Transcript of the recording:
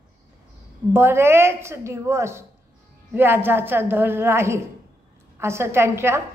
बरेच दिवस व्याजाचा दर राहील असं त्यांच्या.